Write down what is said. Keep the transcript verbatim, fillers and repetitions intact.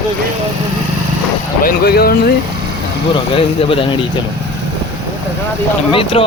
ભાઈને કોઈ કહેવાનું નથી, પૂરો કરી દીધા બધા નડી. ચલો અને મિત્રો.